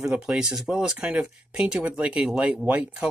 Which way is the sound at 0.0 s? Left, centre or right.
Centre.